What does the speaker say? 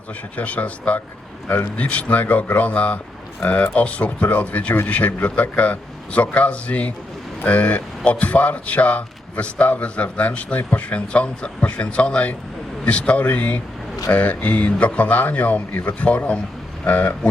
Bardzo się cieszę z tak licznego grona osób, które odwiedziły dzisiaj bibliotekę z okazji otwarcia wystawy zewnętrznej poświęconej historii i dokonaniom i wytworom.